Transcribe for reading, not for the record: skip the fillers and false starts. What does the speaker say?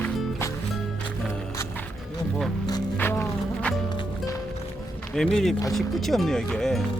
이건 뭐 메밀이 밭이 끝이 없네요, 이게.